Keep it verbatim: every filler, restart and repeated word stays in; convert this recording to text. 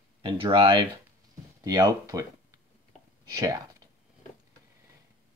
and drive the output shaft.